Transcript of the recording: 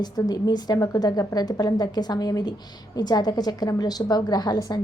మీ శ్రమకు తగ్గ ప్రతిఫలం దక్కే సమయం ఇది. మీ జాతక చక్రంలో శుభగ్రహాల.